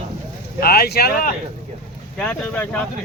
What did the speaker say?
હાલ ચાલો. 33 રૂપિયા.